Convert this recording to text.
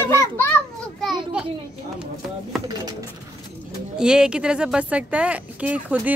ये एक ही तरह से बच सकता है कि खुद ही।